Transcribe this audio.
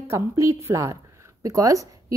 Complete flower, because